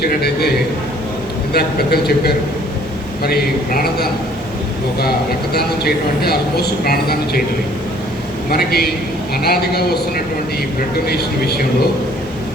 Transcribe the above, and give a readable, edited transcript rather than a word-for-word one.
ఏంటంటే ఇందాక పెద్దలు చెప్పారు, మరి ప్రాణదానం, ఒక రక్తదానం చేయటం అంటే ఆల్మోస్ట్ ప్రాణదానం చేయటమే. మనకి అనాదిగా వస్తున్నటువంటి ఈ బ్లడ్ డొనేషన్ విషయంలో.